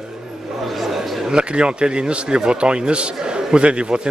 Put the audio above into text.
la clientèle-ines, les votants-ines, wid ad ivotin.